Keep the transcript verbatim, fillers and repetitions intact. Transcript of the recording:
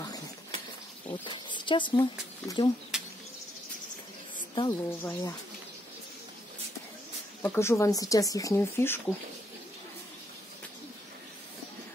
Пахнет. Вот сейчас мы идем в столовая. Покажу вам сейчас ихнюю фишку.